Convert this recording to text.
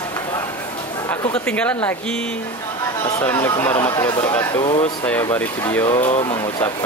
Aku ketinggalan lagi. Assalamualaikum warahmatullahi wabarakatuh. Saya Bari Video mengucapkan.